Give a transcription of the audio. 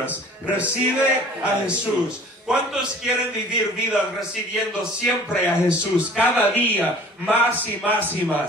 Recibe a Jesús. ¿Cuántos quieren vivir vidas recibiendo siempre a Jesús cada día, más y más y más?